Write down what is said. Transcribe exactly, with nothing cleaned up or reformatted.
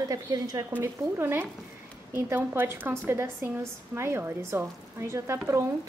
Até porque a gente vai comer puro, né? Então pode ficar uns pedacinhos maiores, ó. Aí já tá pronto.